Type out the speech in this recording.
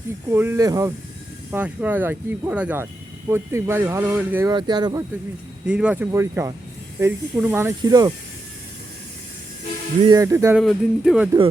কী করলে হবে পাশ করা যায়, কী করা যায়? প্রত্যেকবারই ভালোভাবে। এবার 13% নির্বাচন পরীক্ষা, এর কি কোনো মানে ছিল? দুই একটা 13% নিতে পারতো।